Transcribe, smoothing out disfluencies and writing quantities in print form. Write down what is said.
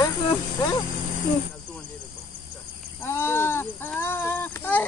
चल तू मंजे देखो।